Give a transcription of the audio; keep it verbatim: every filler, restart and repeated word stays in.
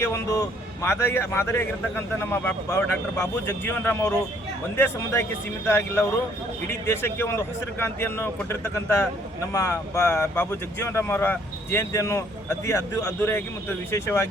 ಒಂದು ಮಾದರಿ ಮಾದರಿಯಾಗಿರ್ತಕ್ಕಂಥ ನಮ್ಮ ಡಾಕ್ಟರ್ ಬಾಬು ಜಗಜೀವನ್ ರಾಮ್ ಅವರು ಒಂದೇ ಸಮುದಾಯಕ್ಕೆ ಸೀಮಿತ ಆಗಿಲ್ಲ. ಅವರು ಇಡೀ ದೇಶಕ್ಕೆ ಒಂದು ಹಸಿರು ಕ್ರಾಂತಿಯನ್ನು ಕೊಟ್ಟಿರ್ತಕ್ಕಂಥ ನಮ್ಮ ಬಾಬು ಜಗಜೀವನ್ ರಾಮ್ ಅವರ ಜಯಂತಿಯನ್ನು ಅತಿ ಅದ್ದು ಅದ್ದೂರಿಯಾಗಿ ಮತ್ತು ವಿಶೇಷವಾಗಿ.